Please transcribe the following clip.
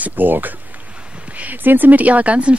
Burg. Sind Sie mit Ihrer ganzen